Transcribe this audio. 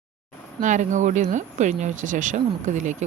നാരങ്ങ കൂടി ഒന്ന് പിഴിഞ്ഞൊഴിച്ച ശേഷം നമുക്കിതിലേക്ക്